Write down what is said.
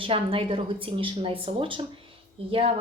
Найдорогоціннішим, найсолодшим. І я